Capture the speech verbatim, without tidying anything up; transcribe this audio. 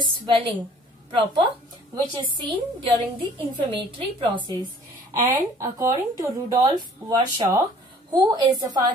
Swelling proper, which is seen during the inflammatory process. And according to Rudolf Virchow, who is the father